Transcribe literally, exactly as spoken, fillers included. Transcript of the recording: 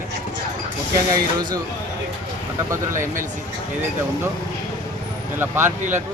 ముఖ్యంగా ఈరోజు పట్టభద్రుల ఎమ్మెల్సీ ఏదైతే ఉందో, ఇలా పార్టీలకు.